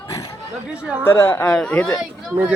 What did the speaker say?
तर हे जे